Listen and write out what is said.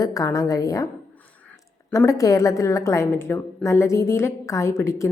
കാണാൻ കഴിയുക. നമ്മുടെ കേരളത്തിലുള്ള ക്ലൈമറ്റിലും നല്ല രീതിയിൽ കായ് പിടിക്കുന്ന.